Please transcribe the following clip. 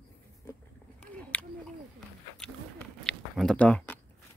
Mantap toh.